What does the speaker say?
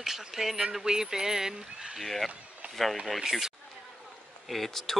The clapping and the waving. Yeah, very, very cute. It's 2.